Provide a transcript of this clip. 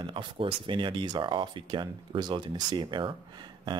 of course, if any of these are off, it can result in the same error.